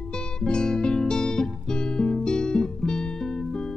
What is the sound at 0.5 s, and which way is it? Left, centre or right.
Music, left.